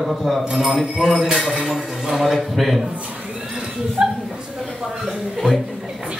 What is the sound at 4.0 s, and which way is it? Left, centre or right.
Speech, right.